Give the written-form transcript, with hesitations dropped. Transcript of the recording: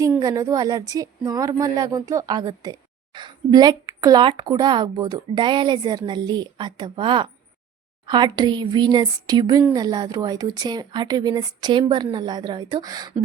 ಅನ್ನೋದು allergy normal ಆಗಂತಲೂ ಆಗುತ್ತೆ. Blood clot ಕೂಡ ಆಗ್ಬೋದು ಡಯಾಲೈಸರ್ನಲ್ಲಿ ಅಥವಾ ಆರ್ಟ್ರಿ ವೀನಸ್ ಟ್ಯೂಬಿಂಗ್ನಲ್ಲಾದರೂ ಆಯಿತು, ಆರ್ಟ್ರಿ ವೀನಸ್ ಚೇಂಬರ್ನಲ್ಲಾದರೂ ಆಯಿತು.